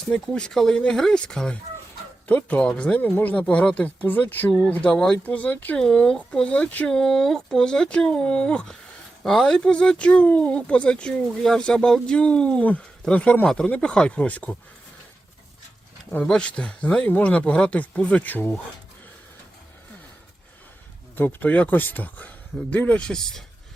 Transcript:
Не куськали і не гризькали, то так, з ними можна пограти в пузачух. Давай пузачух, пузачух, пузачух. Ай, пузачух, пузачух, я вся балдю. Трансформатор, не пихай Фроську. От бачите, з нею можна пограти в пузачух. Тобто якось так. Дивлячись.